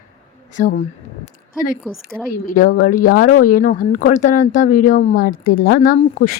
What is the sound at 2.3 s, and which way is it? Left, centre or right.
Speech, left.